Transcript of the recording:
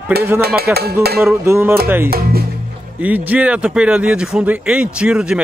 Preso na marcação do número 10. E direto pela linha de fundo em tiro de meta.